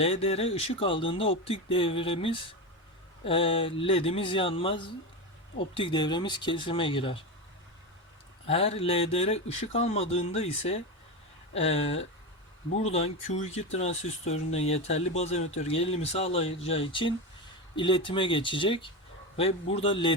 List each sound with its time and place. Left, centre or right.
0.0 s speech: centre
8.4 s speech: centre